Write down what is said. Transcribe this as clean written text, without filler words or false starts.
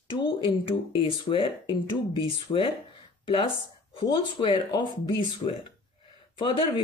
2 into a square into b square plus whole square of b square. Further, we